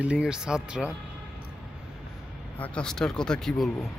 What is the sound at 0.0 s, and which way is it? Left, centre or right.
Speech, centre.